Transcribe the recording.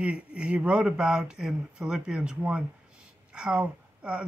He wrote about in Philippians 1 how